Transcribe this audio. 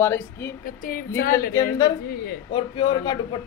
इसकी लीलन के अंदर और प्योर का दुपट्टा।